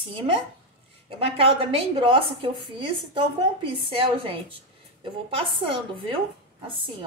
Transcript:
Cima. É uma calda bem grossa que eu fiz, então com o pincel, gente, eu vou passando, viu? Assim,